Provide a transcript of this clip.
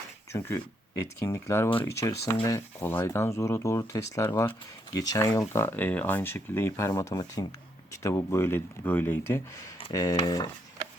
Çünkü etkinlikler var içerisinde. Kolaydan zora doğru testler var. Geçen yılda aynı şekilde hiper matematiğin kitabı böyleydi.